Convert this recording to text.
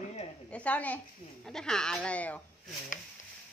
เดี๋ยวเช้านี่ มันจะหาแล้ว